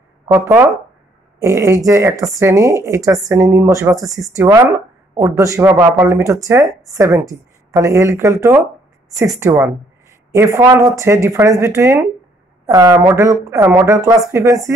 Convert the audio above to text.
কত? এই যে একটা শ্রেণী, এইটা শ্রেণী নিম্ন সীমা হচ্ছে 61, ঊর্ধ্ব সীমা বা আপার লিমিট হচ্ছে 70। তাহলে L equal to 61। F1 হচ্ছে difference between modal class frequency.